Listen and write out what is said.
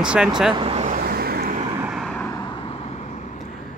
Centre.